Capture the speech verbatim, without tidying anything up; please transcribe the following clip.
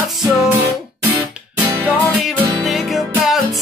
So don't even think about it.